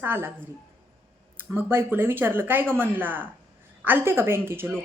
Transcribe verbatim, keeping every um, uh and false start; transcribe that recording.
आला घरी. मग बायकोला विचारलं, काय ग म्हणला, आलते का बँकेचे लोक?